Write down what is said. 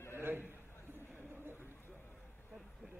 Nee.